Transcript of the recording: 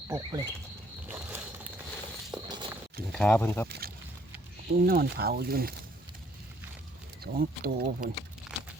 ปกเลย กินขาเพิ่นครับ นอนเผาอยู่นี่ สองตัวพุ่น